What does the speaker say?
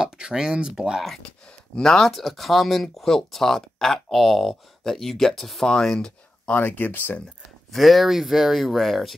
Trans Black. Not a common quilt top at all that you get to find on a Gibson. Very, very rare to